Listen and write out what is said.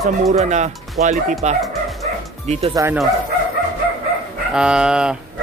Sa mura na quality pa dito sa ano.